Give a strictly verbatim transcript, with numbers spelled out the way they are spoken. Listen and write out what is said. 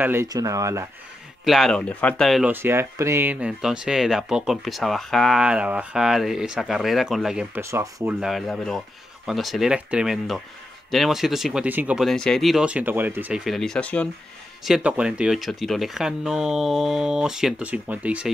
Le echo una bala. Claro, le falta velocidad de sprint, entonces de a poco empieza a bajar, a bajar esa carrera con la que empezó a full, la verdad, pero cuando acelera es tremendo. Tenemos ciento cincuenta y cinco potencia de tiro, ciento cuarenta y seis finalización, ciento cuarenta y ocho tiro lejano, ciento cincuenta y seis.